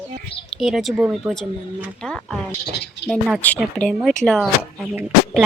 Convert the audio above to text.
ఈరోజు భూమి పూజ ఉందన్నమాట. నిన్న వచ్చినప్పుడేమో ఇట్లా, I mean.